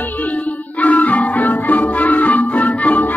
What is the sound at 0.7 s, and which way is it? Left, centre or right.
Music, left.